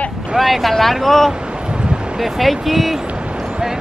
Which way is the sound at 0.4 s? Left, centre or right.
Centre.